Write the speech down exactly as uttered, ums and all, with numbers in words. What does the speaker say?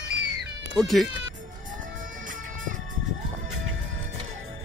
Ok.